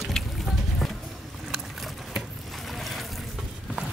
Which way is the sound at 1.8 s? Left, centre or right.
Centre.